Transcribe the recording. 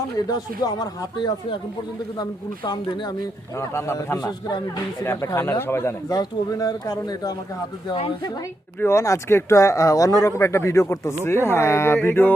এটা শুধু আমার হাতেই আছে এখন পর্যন্ত, কিন্তু আমি কোনো টান দিইনি। আমি বিশেষ করে আমি বিড়ি সিগারেট খাই না, সবাই জানে। জাস্ট অভিনয়ের কারণে এটা আমাকে হাতে দেওয়া হয়েছে। এভরিওয়ান, আজকে একটা অন্যরকম একটা ভিডিও করতেছি। ভিডিও।